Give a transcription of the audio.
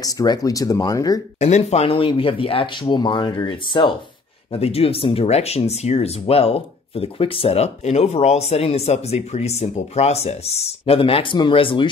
Directly to the monitor. And then finally, we have the actual monitor itself. Now they do have some directions here as well for the quick setup, and overall setting this up is a pretty simple process. Now the maximum resolution